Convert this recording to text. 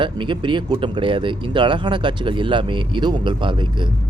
மிகப்பெரிய கூட்டம் கிடையாது. இந்த அழகான காட்சிகள் எல்லாமே இது உங்கள் பார்வைக்கு.